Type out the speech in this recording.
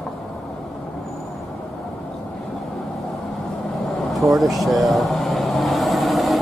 Tortoiseshell.